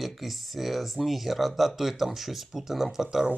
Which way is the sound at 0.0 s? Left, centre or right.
Centre.